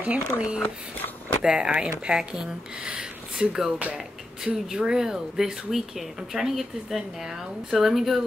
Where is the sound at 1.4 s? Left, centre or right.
Centre.